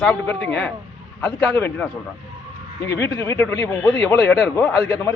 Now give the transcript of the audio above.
சாப்பிட்டு பெருத்தீங்க. அதுக்காக வேண்டி நான் சொல்கிறேன். நீங்கள் வீட்டை விட்டு வெளியே போகும்போது எவ்வளோ இடம் இருக்கோ அதுக்கேற்ற மாதிரி.